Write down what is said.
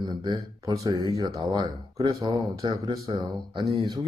했는데 벌써 얘기가 나와요. 그래서 제가 그랬어요. 아니,